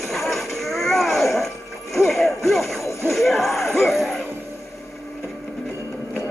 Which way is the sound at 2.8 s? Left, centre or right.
Left.